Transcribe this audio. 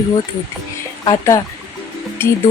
होत होती. आता ती.